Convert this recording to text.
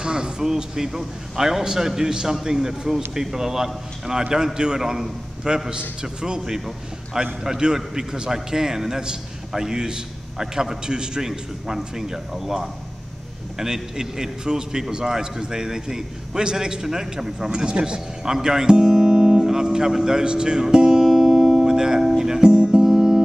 Kind of fools people. I also do something that fools people a lot, and I don't do it on purpose to fool people. I do it because I can, and that's, I cover two strings with one finger a lot. And it fools people's eyes because they think, where's that extra note coming from? And it's just, I'm going, and I've covered those two with that, you know.